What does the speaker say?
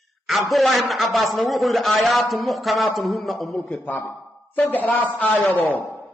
Cabdullaahi ibni Cabbaasna wuxuu yidhi aayaatun muxkamaatun hunna ummulkitaabi. Saddexdaas aayadood.